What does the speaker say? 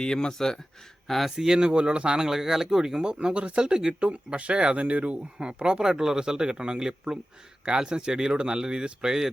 DMS, CN പോലുള്ള സാധനങ്ങളൊക്കെ കലക്കി ഒഴിക്കുമ്പോൾ നമുക്ക് റിസൾട്ട് കിട്ടും. പക്ഷേ അതിന്റെ ഒരു പ്രോപ്പറായിട്ടുള്ള റിസൾട്ട് കിട്ടണമെങ്കിൽ എപ്പോഴും കാൽസ്യം ചെടിയിലോട്ട് നല്ല രീതിയിൽ സ്പ്രേ.